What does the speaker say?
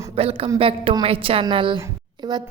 Welcome back to my channel. ಇವತ್ತು.